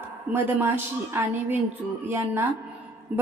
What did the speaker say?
मधमाशी आणि विंचू यांना.